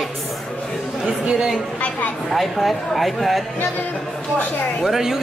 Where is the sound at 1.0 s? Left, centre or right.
Centre.